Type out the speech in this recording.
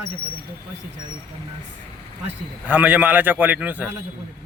600पर्यंत, 540, 50, 500. हा, म्हणजे मालाच्या क्वालिटीनुसार. मालाच्या क्वालिटी.